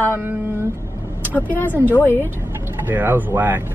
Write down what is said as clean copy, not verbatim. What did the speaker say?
Hope you guys enjoyed. Yeah, that was whack.